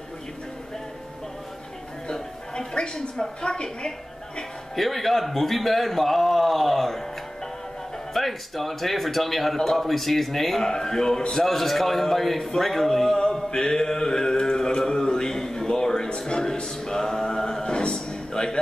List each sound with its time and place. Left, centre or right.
2.5 s a woman's voice: left
4.7 s a man's voice: centre
8.1 s a man's voice: centre
10.6 s a woman's voice: centre
11.4 s a man's voice: centre
13.5 s a woman's voice: left
14.4 s a sound: left
16.3 s music: left
17.6 s a sound: left